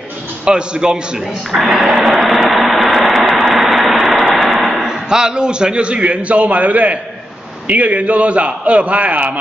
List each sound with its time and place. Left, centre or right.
0.5 s a man's voice: centre
1.6 s vehicle: centre
4.4 s a sound: centre
4.8 s a man's voice: centre